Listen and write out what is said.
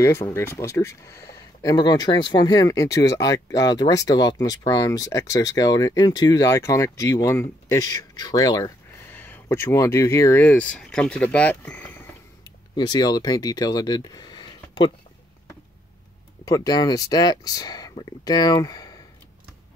From Ghostbusters. And we're going to transform him into his the rest of Optimus Prime's exoskeleton into the iconic G1-ish trailer. What you want to do here is come to the back. You can see all the paint details I did. Put down his stacks, bring it down.